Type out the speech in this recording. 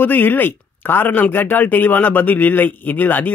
இல்லை. காரணம் கேட்டால் தெளிவான பதில் இல்லை. இதில் அதிக.